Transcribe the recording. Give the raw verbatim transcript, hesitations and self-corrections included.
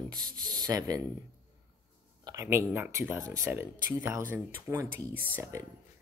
Seven. I mean, not two thousand seven, two thousand twenty-seven.